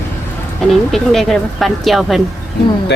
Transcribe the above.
อันนี้มันเป็นจังไดก็เลยฝันเกี่ยวเพิ่น แต่